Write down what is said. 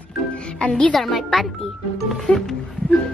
And these are my panty.